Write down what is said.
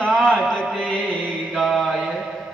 दाटते गाय.